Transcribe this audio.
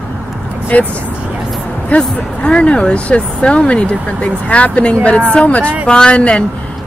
It's because, I don't know, it's just so many different things happening, but it's so much fun, and